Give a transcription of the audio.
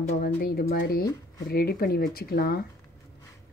நம்ம வந்து இது மாதிரி ரெடி பண்ணி வச்சுக்கலாம்.